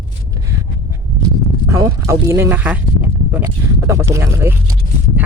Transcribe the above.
เอาบีหนึ่งนะคะเนี่ยตัวเนี้ยบ่ต้องผสมหยังเลย